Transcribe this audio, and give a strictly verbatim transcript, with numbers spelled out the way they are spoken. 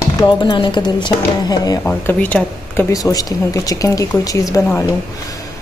पुलाव बनाने का दिल चाह रहा है और कभी चाह कभी सोचती हूँ कि चिकन की कोई चीज़ बना लूँ।